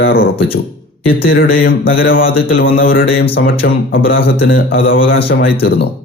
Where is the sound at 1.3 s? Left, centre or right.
Left.